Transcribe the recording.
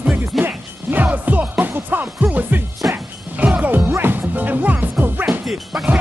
Niggas neck. Now it's soft, Uncle Tom Crew is in check. Ego wrecked and rhymes corrected. By